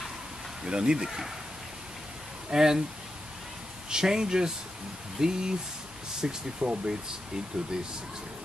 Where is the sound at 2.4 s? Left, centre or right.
Centre.